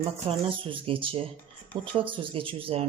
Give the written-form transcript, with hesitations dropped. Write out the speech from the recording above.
Makarna süzgeci, mutfak süzgeci üzerine.